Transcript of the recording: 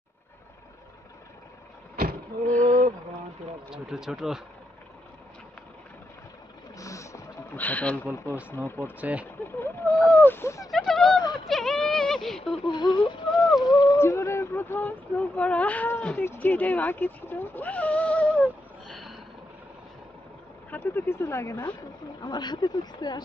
ছোট ছোট ছোট ছোট অল্প অল্প স্নো পড়ছে। জীবনের প্রথম স্নো পড়া দেখছি, এটাই বাকি ছিল। হাতে তো কিছু লাগে না, আমার হাতে তো কিছু।